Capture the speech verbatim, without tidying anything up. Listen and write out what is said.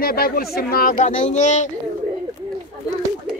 Bible simna ga nei nge.